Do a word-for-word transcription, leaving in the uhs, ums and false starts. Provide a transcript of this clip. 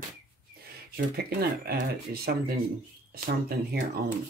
So we're picking up uh, something, something here on